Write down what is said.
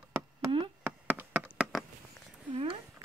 응? 응?